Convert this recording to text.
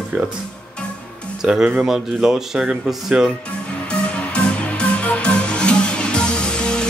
Jetzt. Jetzt erhöhen wir mal die Lautstärke ein bisschen.